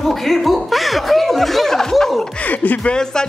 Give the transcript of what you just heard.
No puedo creer, vos. Y Fede está